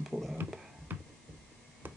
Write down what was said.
Pull that up.